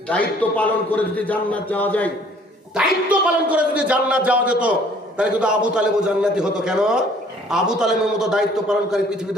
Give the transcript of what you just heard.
দায়িত্ব পালন করে যদি জান্নাত যাওয়া যায়, দায়িত্ব পালন করে যদি জান্নাত যাওয়া যেত, তাহলে কিন্তু আবু তালেবও জান্নাতি হতো। কেন? আবু তালেবের মতো দায়িত্ব পালনকারী পৃথিবীতে।